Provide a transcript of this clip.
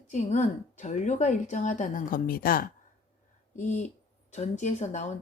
특징은 전류가 일정하다는 겁니다. 이 전지에서 나온